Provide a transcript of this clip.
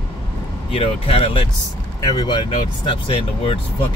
You know, it kind of lets everybody know to stop saying the words fucking.